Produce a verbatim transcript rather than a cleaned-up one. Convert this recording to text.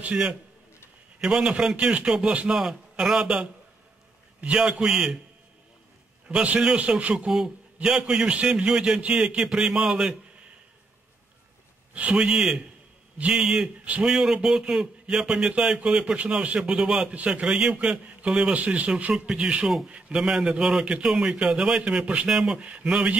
Івано-Франківська обласна рада дякує Василю Савчуку, дякую всім людям, ті, які приймали свої дії, свою роботу. Я пам'ятаю, коли починався будувати ця краївка, коли Василь Савчук підійшов до мене два роки тому і каже: давайте ми почнемо на.